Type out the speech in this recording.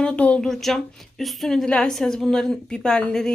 Dolduracağım. Üstünü dilerseniz bunların biberleri.